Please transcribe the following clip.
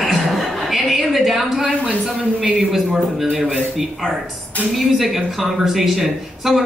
And in the downtime, when someone who maybe was more familiar with the arts, the music of conversation, someone